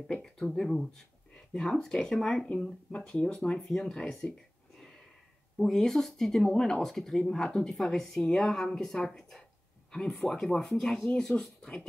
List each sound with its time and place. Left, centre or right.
0.0 s speech: centre
2.5 s speech: left
4.7 s a sound: centre
5.6 s speech: centre